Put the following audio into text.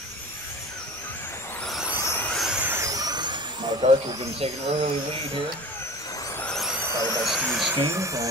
Mark Archer going to take an early lead here, followed by Steve Skeen.